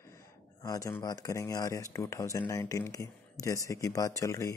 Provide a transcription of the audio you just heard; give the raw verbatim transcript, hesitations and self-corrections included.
आज हम बात करेंगे R S two thousand nineteen की। जैसे कि बात चल रही।